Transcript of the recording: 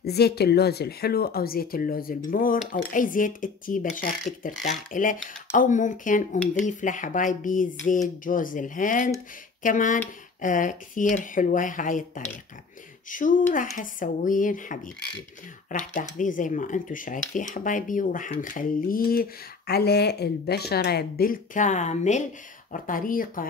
زيت اللوز الحلو أو زيت اللوز المر أو اي زيت انتي بشرتك ترتاح له، أو ممكن نضيف له حبايبي زيت جوز الهند كمان. كثير حلوة هاي الطريقة. شو راح تسوين حبيبتي؟ راح تاخذيه زي ما أنتم شايفين حبايبي، وراح نخليه على البشرة بالكامل. طريقة.